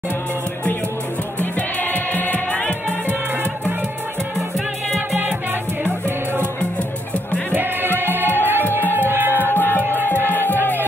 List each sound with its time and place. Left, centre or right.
1.4 s music: left
5.1 s music: right
7.5 s music: right
9.5 s music: left